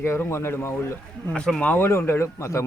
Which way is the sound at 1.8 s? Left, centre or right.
Left.